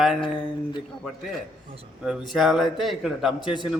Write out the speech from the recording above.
అయింది కాబట్టి విషయాలు అయితే ఇక్కడ డంప్ చేసిన.